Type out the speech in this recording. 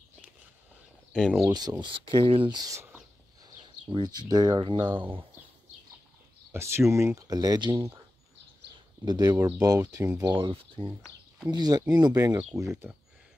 And also Scales, which they are now assuming, alleging that they were both involved in. Ni nobenega kužeta.